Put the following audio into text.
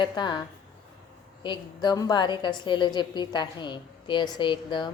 आता एकदम बारीक असलेलं जे पीठ आहे ते असं एकदम.